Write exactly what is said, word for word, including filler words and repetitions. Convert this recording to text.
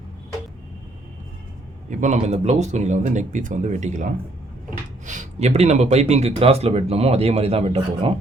இப்போ நம்ம இந்த ப்ளவுஸ் துணியில் வந்து நெக் பீஸ் வந்து வெட்டிக்கலாம். எப்படி நம்ம பைப்பிங்க்கு கிராஸில் வெட்டணுமோ அதே மாதிரி தான் வெட்ட போகிறோம்.